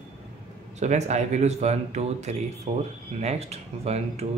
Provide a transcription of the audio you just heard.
So friends, I will use 1 2 3 4, next 1 2.